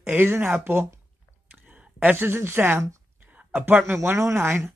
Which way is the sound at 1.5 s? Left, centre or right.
Right.